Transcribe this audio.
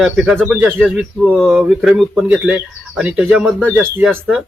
पिकाचं पण जास्तीत जास्त विक्रमी उत्पन्न घेतले आणि त्याच्यामधनं जास्तीत जास्त.